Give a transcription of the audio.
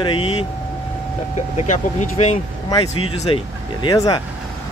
Aí. Daqui a pouco a gente vem com mais vídeos aí, beleza?